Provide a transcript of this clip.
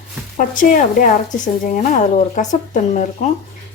பச்சையாக அப்படியே அரைச்சி செஞ்சிங்கன்னா அதில் ஒரு கசப்புத்தன்மை இருக்கும்.